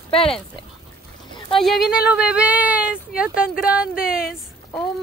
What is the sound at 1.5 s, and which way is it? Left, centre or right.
Speech, centre.